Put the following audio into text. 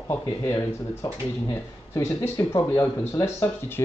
Pocket here, into the top region here. So we said this can probably open, so let's substitute.